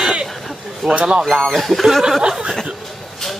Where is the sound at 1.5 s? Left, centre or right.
Centre.